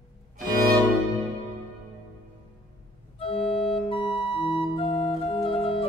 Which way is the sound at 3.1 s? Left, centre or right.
Left.